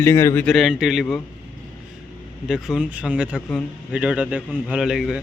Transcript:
বিল্ডিংয়ের ভিতরে এন্ট্রি নিব। দেখুন, সঙ্গে থাকুন, ভিডিওটা দেখুন, ভালো লাগবে।